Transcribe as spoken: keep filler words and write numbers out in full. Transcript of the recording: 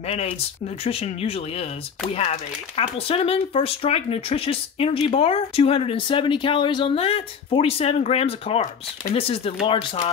Mayonnaise nutrition usually is. We have a apple cinnamon First Strike Nutritious Energy Bar, two hundred seventy calories on that, forty-seven grams of carbs. And this is the large size.